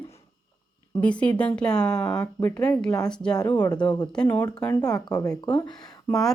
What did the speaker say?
ಬಿಸಿ ಇದ್ದಂಗೆ ಹಾಕ್ಬಿಟ್ರೆ ಗ್ಲಾಸ್ ಜಾರು ಒಡೆದೋಗುತ್ತೆ, ನೋಡ್ಕೊಂಡು ಹಾಕ್ಕೋಬೇಕು.